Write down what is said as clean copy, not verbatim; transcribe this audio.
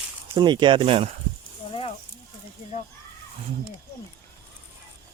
ซุมนี่แก่ติแม่นะ พอแล้วไม่จะกินแล้ว นี่ขึ้น